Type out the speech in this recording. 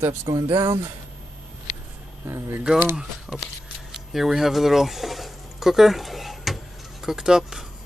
Steps going down. There we go. Oh, here we have a little cooker cooked up.